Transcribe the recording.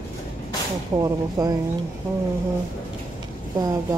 A portable fan. $5.